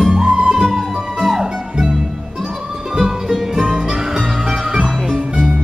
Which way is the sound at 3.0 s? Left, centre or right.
Centre.